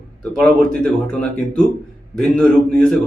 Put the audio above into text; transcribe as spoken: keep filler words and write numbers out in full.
তো পরবর্তীতে ঘটনা কিন্তু ভিন্ন রূপ নিয়েছে।